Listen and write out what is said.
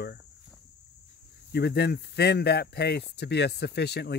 You would then thin that paste to be a sufficiently